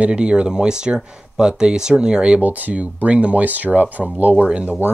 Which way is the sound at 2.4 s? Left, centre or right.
Right.